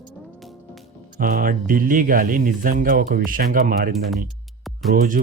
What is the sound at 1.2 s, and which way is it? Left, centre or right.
Speech, right.